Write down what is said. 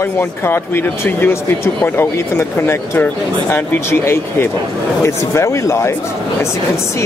1 card reader, 2 USB 2.0 Ethernet connector, and VGA cable. It's very light. As you can see,